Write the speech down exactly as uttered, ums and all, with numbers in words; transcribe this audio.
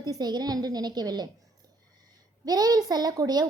செய்கிறேன் என்று நினைக்கவில்லை. விரைவில் செல்லக்கூடிய.